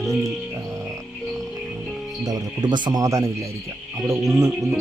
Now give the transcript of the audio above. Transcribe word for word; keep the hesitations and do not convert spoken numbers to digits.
അല്ലെങ്കിൽ ആ, എന്താ പറയുക, കുടുംബസമാധാനമില്ലായിരിക്കുക. അവിടെ ഒന്ന് ഒന്ന്.